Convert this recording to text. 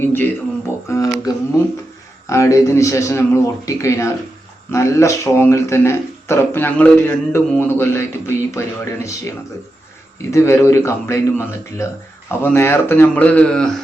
ഗമ്മും add ചെയ്തതിന് ശേഷം നമ്മൾ ഒട്ടിക്കഴിഞ്ഞാൽ നല്ല സ്ട്രോങ്ങിൽ തന്നെ ഇത്ര. ഇപ്പം ഞങ്ങളൊരു 2-3 കൊല്ലമായിട്ട് ഇപ്പോൾ ഈ പരിപാടിയാണ് ചെയ്യണത്. ഇതുവരെ ഒരു കംപ്ലൈൻറ്റും വന്നിട്ടില്ല. അപ്പോൾ നേരത്തെ നമ്മൾ